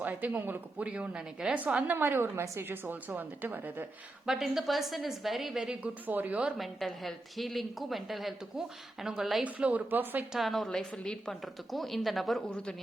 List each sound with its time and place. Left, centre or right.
0.0 s a woman's voice: right
1.9 s a woman's voice: right
4.3 s a woman's voice: centre
6.6 s a woman's voice: centre
9.4 s a woman's voice: centre
10.3 s a woman's voice: centre
12.5 s a man's voice: centre